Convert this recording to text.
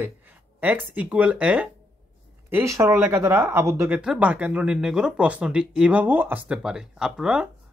X equal এ এই সরলরেখা দ্বারা আবদ্ধ ক্ষেত্রে ভারকেন্দ্র নির্ণয় করো, প্রশ্নটি এভাবেও আসতে পারে। আপনারা।